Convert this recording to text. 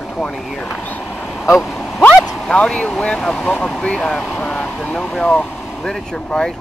For 20 years. Oh, what? How do you win the Nobel Literature Prize?